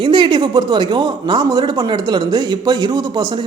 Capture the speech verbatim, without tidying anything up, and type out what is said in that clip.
இந்த இடிஎஃப் பொறுத்த வரைக்கும் நான் முதலீடு பண்ண இடத்துல இருந்து இப்போ இருபது பர்சன்டேஜ்.